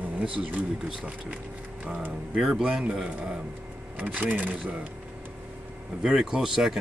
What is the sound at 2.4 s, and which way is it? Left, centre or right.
Speech, centre.